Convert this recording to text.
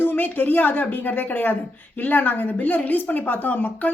எதுவுமே தெரியாது அப்படிங்கிறதே கிடையாது. இல்லை, நாங்கள் இந்த பில்லை ரிலீஸ் பண்ணி பார்த்தோம், மக்கள்.